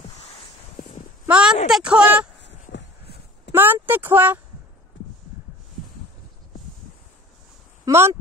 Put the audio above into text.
Monte qua! Monte qua!